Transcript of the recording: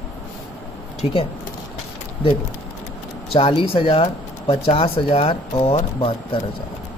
ठीक है, देखो 40,000, 50,000 और 72,000।